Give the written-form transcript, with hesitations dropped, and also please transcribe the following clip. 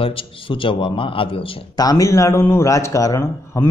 ખર્ચ સૂચવવામાં આવ્યો છે. તામિલનાડુનું રાજકારણ.